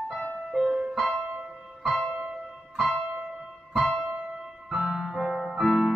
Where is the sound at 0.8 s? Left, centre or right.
Centre.